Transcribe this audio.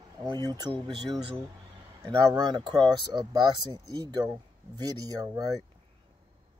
On YouTube as usual, and I run across a Boxing Ego video, right?